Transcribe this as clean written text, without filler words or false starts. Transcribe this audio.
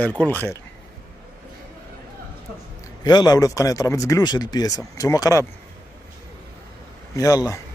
كل خير. يلا ولاد قنيطره ما تزقلوش هاد البياسه، نتوما قراب. يلا.